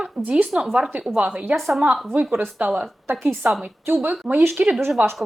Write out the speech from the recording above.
Дійсно вартий уваги. Я сама використала такий самий тюбик. Моїй шкірі дуже важко.